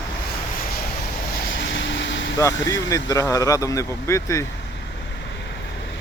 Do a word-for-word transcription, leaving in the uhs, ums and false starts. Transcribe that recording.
Дах рівний, дра- радом не побитий.